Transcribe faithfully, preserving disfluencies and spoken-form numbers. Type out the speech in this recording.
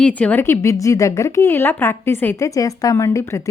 ఈ చివరికి బ్రిడ్జి దగ్గరికి ఇలా ప్రాక్టీస్ అయితే చేస్తామండి ప్రతి.